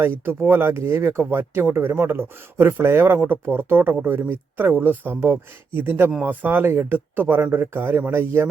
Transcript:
ഇതുപോലെ ആ ഗ്രേവിയൊക്കെ വറ്റി അങ്ങോട്ട് വരുമ്പോൾ ഉണ്ടല്ലോ ഒരു ഫ്ലേവർ അങ്ങോട്ട് പുറത്തോട്ട് അങ്ങോട്ട് വരും. ഇത്രയേ ഉള്ളൂ സംഭവം. ഇതിന്റെ മസാല എടുത്തു പറയേണ്ട ഒരു കാര്യമാണ്.